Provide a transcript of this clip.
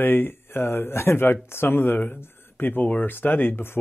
In fact, some of the people were studied before.